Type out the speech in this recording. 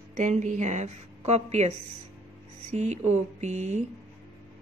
Then we have copious, C-O-P.